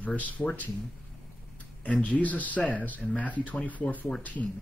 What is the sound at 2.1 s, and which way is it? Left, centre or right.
Speech, left.